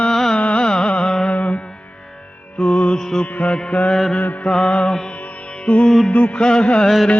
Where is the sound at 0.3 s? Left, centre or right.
Left.